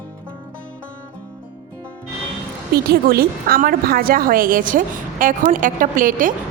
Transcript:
পিঠেগুলি আমার ভাজা হয়ে গেছে, এখন একটা প্লেটে।